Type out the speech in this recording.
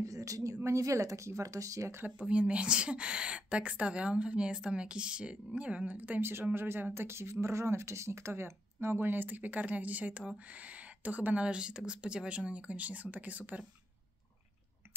Znaczy ma niewiele takich wartości, jak chleb powinien mieć. Tak stawiam. Pewnie jest tam jakiś, nie wiem, no wydaje mi się, że on może być taki mrożony wcześniej, kto wie. No ogólnie jest w tych piekarniach dzisiaj to chyba należy się tego spodziewać, że one niekoniecznie są takie super.